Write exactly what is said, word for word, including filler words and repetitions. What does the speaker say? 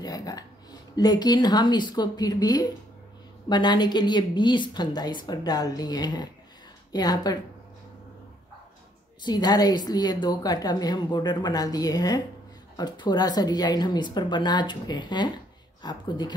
जाएगा। लेकिन हम इसको फिर भी बनाने के लिए बीस फंदा इस पर डाल दिए हैं। यहाँ पर सीधा रहे इसलिए दो कांटा में हम बॉर्डर बना दिए हैं और थोड़ा सा डिजाइन हम इस पर बना चुके हैं, आपको दिखा।